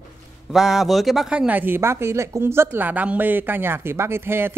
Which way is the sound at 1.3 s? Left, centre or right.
Centre.